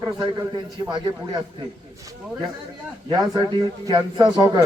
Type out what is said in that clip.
Motorcycle त्यांची मागे पुढे असते, यासाठी त्यांचा स्वागत.